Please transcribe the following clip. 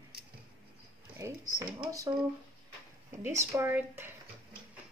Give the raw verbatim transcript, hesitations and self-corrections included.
Okay, same also in this part.